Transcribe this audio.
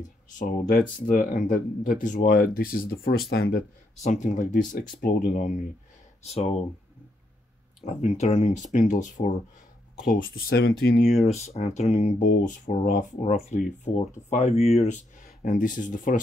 So that is why this is the first time that something like this exploded on me. So I've been turning spindles for close to 17 years and turning bowls for roughly 4 to 5 years, and this is the first